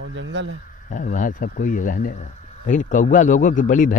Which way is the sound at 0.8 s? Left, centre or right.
Left.